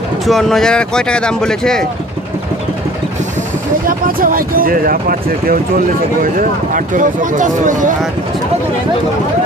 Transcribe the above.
54,000। আর কয় টাকা দাম বলেছে? যে যা পাচ্ছে, কেউ 40 করেছে, 48 করেছে। আচ্ছা।